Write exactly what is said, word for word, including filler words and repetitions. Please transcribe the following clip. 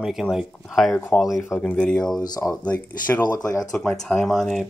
Making like higher quality fucking videos. I'll, like shit'll look like I took my time on it.